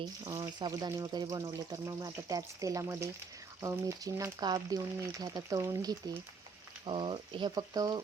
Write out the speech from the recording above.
साबुदाणे वगैरे बनवले, तर मग आता त्याच तेलामध्ये मिरचींना काप देऊन मी इथे आता तळून घेते. हे फक्त.